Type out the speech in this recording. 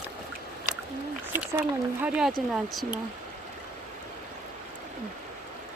색상은 화려하지는 않지만.